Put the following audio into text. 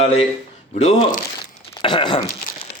ఇప్పుడు.